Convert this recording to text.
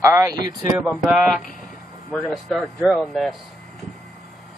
Alright, YouTube, I'm back. We're going to start drilling this.